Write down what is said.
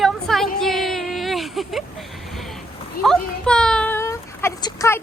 Sanki. Hoppa. Hadi çık kay.